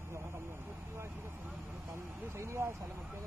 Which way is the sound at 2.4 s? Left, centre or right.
Right.